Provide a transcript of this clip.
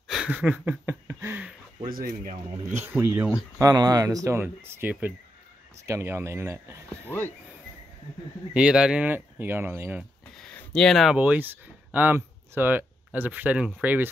What is even going on here? What are you doing? I don't know, I'm just doing a stupid... It's going to go on the internet. What? You hear that internet? You're going on the internet. Yeah, no, boys. So, as I said in previous